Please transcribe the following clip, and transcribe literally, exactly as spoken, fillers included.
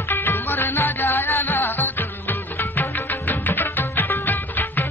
Umar na da yana.